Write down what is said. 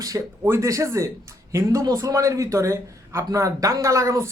ওই দেশে যে হিন্দু মুসলমানের ভিতরে আপনার দাঙ্গা লাগানোর।